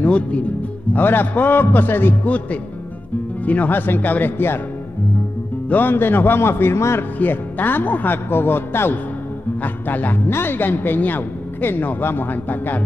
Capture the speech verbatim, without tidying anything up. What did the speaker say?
Inútil. Ahora poco se discute si nos hacen cabrestear. ¿Dónde nos vamos a firmar si estamos acogotaos? Hasta las nalgas empeñaos, ¿qué nos vamos a empacar?